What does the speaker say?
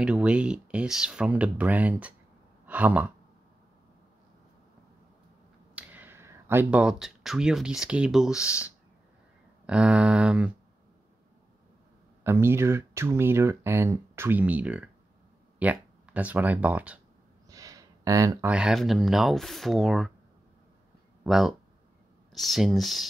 The way, is from the brand Hama. I bought three of these cables, a meter, 2 meter and 3 meter. Yeah, that's what I bought. And I have them now for, well, since